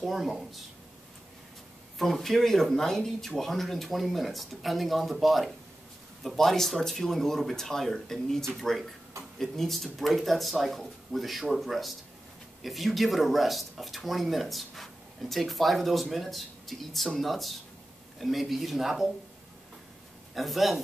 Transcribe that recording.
Hormones. From a period of 90 to 120 minutes, depending on the body, the body starts feeling a little bit tired and needs a break. It needs to break that cycle with a short rest. If you give it a rest of 20 minutes and take 5 of those minutes to eat some nuts and maybe eat an apple, and then